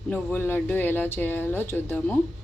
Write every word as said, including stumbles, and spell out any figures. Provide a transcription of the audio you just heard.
నువ్వుల లడ్డు ఎలా చేయాలో చూద్దాము.